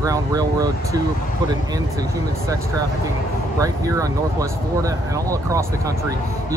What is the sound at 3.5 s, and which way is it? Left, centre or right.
Speech, centre.